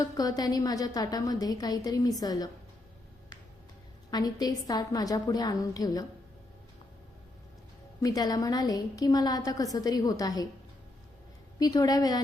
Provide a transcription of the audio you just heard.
चक्क त्याने माझ्या ताटामध्ये काहीतरी मिसळलं आणि तेच ताट माझ्यापुढे आणून ठेवलं. मी त्याला म्हणाले की मला आता कसं तरी होत आहे. मी थोड्या वेळाने.